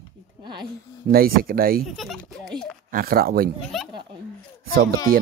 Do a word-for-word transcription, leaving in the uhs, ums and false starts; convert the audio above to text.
នៃសេចក្តីអាក្រក់វិញ។ សូមប្រទាន។